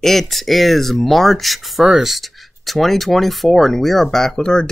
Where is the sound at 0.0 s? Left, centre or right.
Centre.